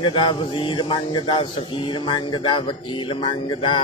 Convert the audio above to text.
منگدا، وزیر منگدا، سفیر منگدا، وکیل منگدا۔